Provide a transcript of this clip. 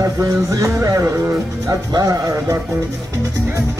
Fi sílẹ̀ o, lágbára ọba kún.